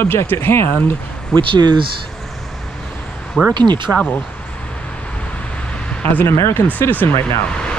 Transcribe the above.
Subject at hand, which is where can you travel as an American citizen right now?